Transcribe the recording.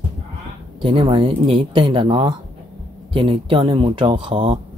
Ces nej mam nyem ib teg nram no, ces nws coj nej mus rau qhov.